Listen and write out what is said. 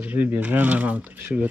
Wybierzemy, mam to przygotowane.